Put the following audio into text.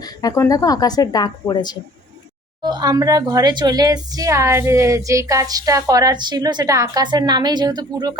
এখন দেখো আকাশের ডাক পড়েছে। তো আমরা ঘরে চলে এসেছি, আর যেই কাজটা করার ছিল সেটা আকাশের নামেই যেহেতু পুরো।